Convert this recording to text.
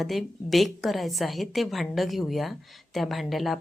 Bake करायचं आहे ते भांडं घेऊया. त्या भांड्याला.